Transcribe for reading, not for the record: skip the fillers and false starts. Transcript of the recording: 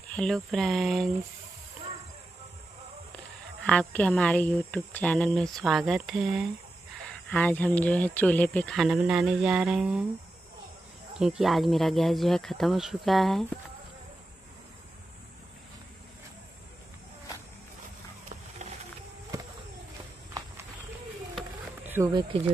Hello friends, आपके हमारे YouTube channel में स्वागत है। आज हम जो है चूल्हे पे खाना बनाने जा रहे हैं, क्योंकि आज मेरा गैस जो है ख़त्म हो चुका है। सुबह के जो।